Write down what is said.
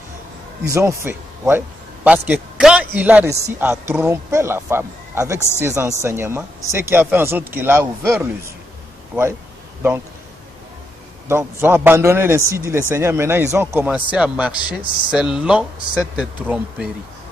Ils ont fait, ouais. Parce que quand il a réussi à tromper la femme avec ses enseignements, ce qui a fait en sorte qu'il a ouvert les yeux. Ouais. Donc, ils ont abandonné l'ainsi dit le Seigneur. Maintenant, ils ont commencé à marcher selon cette tromperie.